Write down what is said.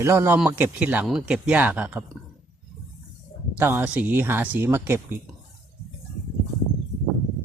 แล้วเรามาเก็บที่หลังเก็บยากอะครับ ต้องเอาสีหาสีมาเก็บอีก